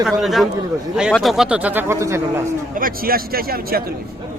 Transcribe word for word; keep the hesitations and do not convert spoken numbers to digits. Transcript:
কত কত চাচা, কত ছিল লাস্ট? এবার ছিয়াশি চাইছি, আমি ছিয়াত্তর কেজি।